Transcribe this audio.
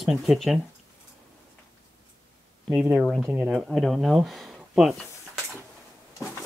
Kitchen. Maybe they're renting it out, I don't know. But